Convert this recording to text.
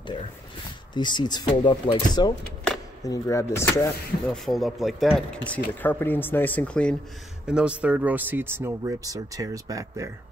There. These seats fold up like so. Then you grab this strap, they'll fold up like that. You can see the carpeting's nice and clean. And those third row seats, no rips or tears back there.